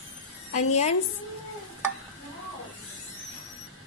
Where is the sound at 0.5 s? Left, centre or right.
Centre.